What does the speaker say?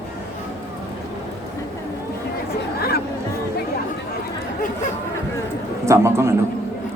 สามมองกล้องหน่อยลูก